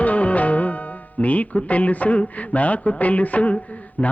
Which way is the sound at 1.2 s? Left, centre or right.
Left.